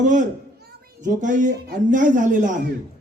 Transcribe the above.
जो काही अन्याय झालेला आहे.